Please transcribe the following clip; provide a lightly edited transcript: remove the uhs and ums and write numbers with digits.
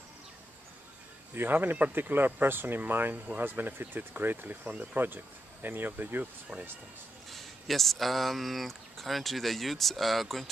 Do you have any particular person in mind who has benefited greatly from the project? Any of the youths, for instance? Yes, currently the youths are going